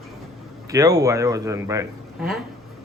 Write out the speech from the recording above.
કેવું આયોજન ભાઈ? હા.